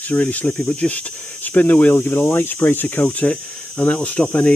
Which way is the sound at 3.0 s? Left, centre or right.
Left.